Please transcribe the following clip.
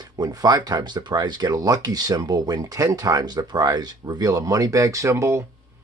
Win 5 times the prize, get a lucky symbol. Win 10 times the prize, reveal a money bag symbol.